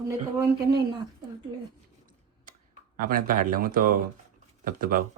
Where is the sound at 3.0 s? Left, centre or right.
Right.